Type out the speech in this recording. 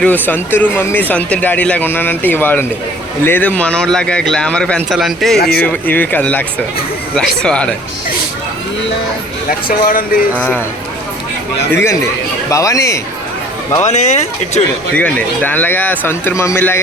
మీరు Santoor mummy Santoor daddy లాగా ఉన్నానంటే ఇవి వాడండి. లేదు మనోళ్ళలాగా గ్లామర్ పెంచాలంటే ఇవి కాదు, లక్స్ లక్స్ వాడండి. లక్ష వాడండి. ఇదిగోండి భవానీ, భవానీ ఇటు చూడు. ఇదిగోండి దానిలాగా సంతూరు మమ్మీ లాగా.